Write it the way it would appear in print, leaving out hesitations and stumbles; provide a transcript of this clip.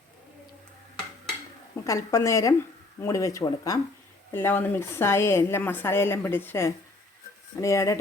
നമുക്ക് അല്പനേരം മൂടി വെച്ച് കൊടുക്കാം. എല്ലാം ഒന്ന് മിക്സായി എല്ലാം മസാലയെല്ലാം പിടിച്ച് നല്ല.